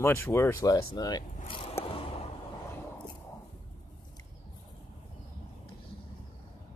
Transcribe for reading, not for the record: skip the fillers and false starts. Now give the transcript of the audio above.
Much worse last night.